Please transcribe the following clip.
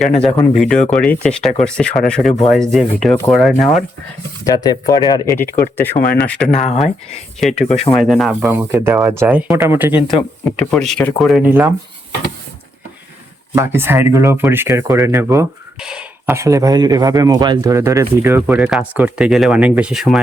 কারণে যখন ভিডিও করি চেষ্টা করছি সরাসরি ভয়েস দিয়ে ভিডিও করে নেওয়ার, যাতে পরে আর এডিট করতে সময় নষ্ট না হয়, সেইটুকু সময় যেন আব্বা আমাকে দেওয়া যায়। মোটামুটি কিন্তু একটু পরিষ্কার করে নিলাম, বাকি সাইডগুলো পরিষ্কার করে নেব। আসলে ভাই এভাবে মোবাইল ধরে ধরে ভিডিও করে কাজ করতে গেলে অনেক বেশি সময়।